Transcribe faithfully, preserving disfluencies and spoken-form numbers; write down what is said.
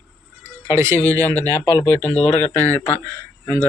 கடைசி வீடியோ அந்த நேபாள் போயிட்டு வந்ததோடு கட் பண்ணியிருப்பேன். அந்த.